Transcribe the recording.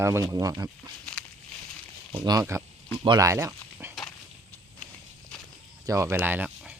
มาเบิ่งบักเงาะครับ บักเงาะครับบ่หลายแล้ว เจ้าไปหลายแล้ว